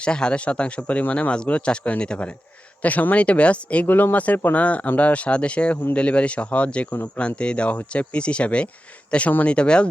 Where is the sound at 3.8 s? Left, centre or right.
Left.